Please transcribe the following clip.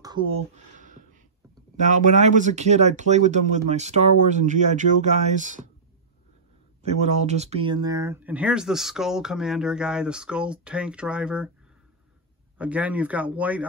Cool. Now, when I was a kid, I'd play with them with my Star Wars and G.I. Joe guys. They would all just be in there. And here's the Skull Commander guy, the Skull Tank Driver. Again, you've got white.